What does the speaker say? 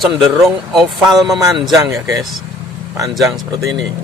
Cenderung oval memanjang ya guys, panjang seperti ini.